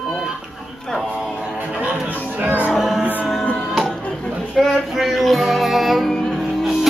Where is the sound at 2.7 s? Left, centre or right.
Centre.